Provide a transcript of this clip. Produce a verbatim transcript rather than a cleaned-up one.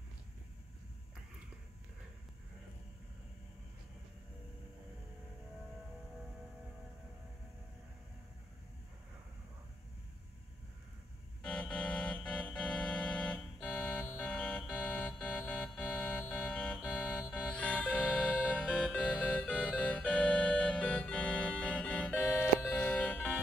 (no speech)